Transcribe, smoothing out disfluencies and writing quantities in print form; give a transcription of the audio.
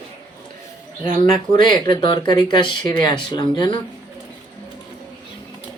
রান্না করে একটা দরকারি কাজ সেরে আসলাম, জানো।